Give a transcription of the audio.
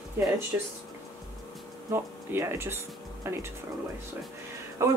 Yeah, it's just not, yeah, it just, I need to throw it away, so I will.